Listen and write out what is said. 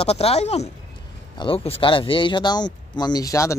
Pra trás, homem. Tá louco? Os caras vê aí já dá uma mijada.